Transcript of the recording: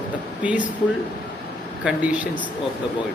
The peaceful conditions of the world.